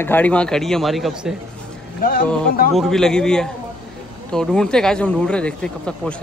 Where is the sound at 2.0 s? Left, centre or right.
Left.